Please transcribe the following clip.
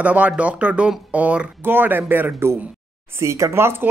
അഥവാ Doctor Doom or God Emperor Doom. Secret Wars.